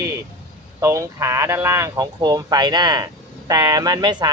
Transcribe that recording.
ตรงขาด้านล่างของโคมไฟหน้า แต่มันไม่สา